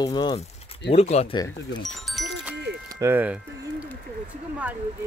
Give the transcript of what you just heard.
보면 모를 것 같아. 그러지. 네. 그 인동초고 지금 말이지.